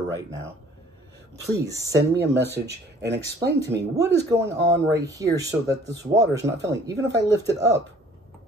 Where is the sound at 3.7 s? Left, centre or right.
Centre.